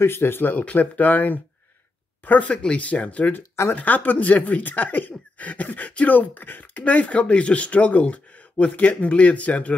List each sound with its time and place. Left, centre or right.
0.0 s speech: left